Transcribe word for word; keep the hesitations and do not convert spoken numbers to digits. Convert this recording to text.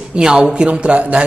em algo que não dá.